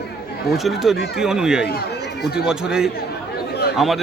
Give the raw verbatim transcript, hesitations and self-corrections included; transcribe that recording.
প্রচলিত রীতি অনুযায়ী প্রতি বছরেই আমাদের।